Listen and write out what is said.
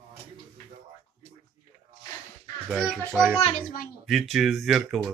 Дальше Пошел маме поехали. звонить. Вид через зеркало.